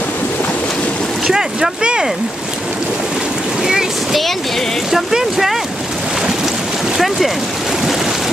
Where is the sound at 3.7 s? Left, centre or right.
Centre.